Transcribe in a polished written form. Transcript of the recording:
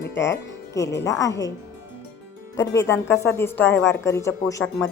मी तयार केलेला आहे. तर वेदांत कसा दिसतो आहे वारकरीच्या पोशाखमध्ये?